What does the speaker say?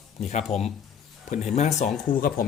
นี่ครับผมเพิ่นเห็นมาสองคู่ครับผม